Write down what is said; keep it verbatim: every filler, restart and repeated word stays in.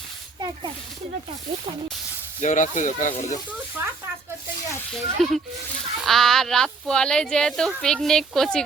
যাও, রাস্তায় যাও, খেলা করো, যাও। আর রাত পোয়ালে যেহেতু পিকনিক, কচি।